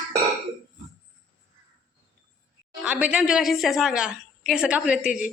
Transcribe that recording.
अभि त्यांची कशी दिसते सांगा, केस कापलेत त्याची.